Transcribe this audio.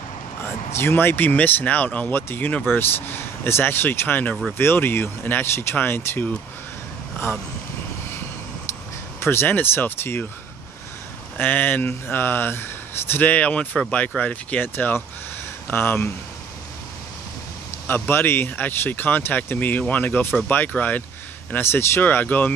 You might be missing out on what the universe is actually trying to reveal to you and actually trying to present itself to you. And today I went for a bike ride, if you can't tell. A buddy actually contacted me, wanted to go for a bike ride, and I said, sure, I'll go.